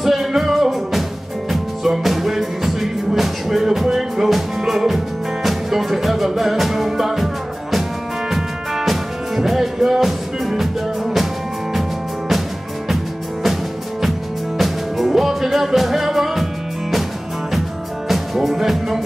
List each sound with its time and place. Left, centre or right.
0.0 s music: centre
8.3 s music: centre
12.8 s music: centre
14.6 s music: centre
17.5 s music: centre